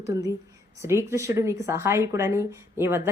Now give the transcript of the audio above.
శ్రీకృష్ణుడు నీకు సహాయకుడని, నీ వద్ద.